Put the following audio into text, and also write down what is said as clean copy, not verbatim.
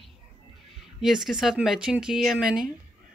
ये इसके साथ मैचिंग की है मैंने।